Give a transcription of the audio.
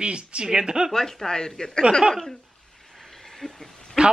Чи гэдэг. Бол та хоёр гэдэг.